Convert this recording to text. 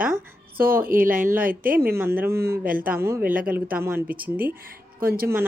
So ఈ లైన్లో అయితే మేమందరం వెళ్తాము, వెళ్ళగలుగుతాము అనిపించింది. కొంచెం మన.